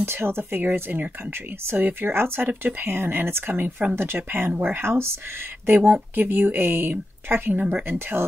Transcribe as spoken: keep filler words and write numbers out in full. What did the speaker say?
Until the figure is in your country. So if you're outside of Japan and it's coming from the Japan warehouse, they won't give you a tracking number until